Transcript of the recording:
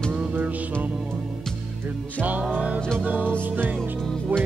There's someone in charge of those things.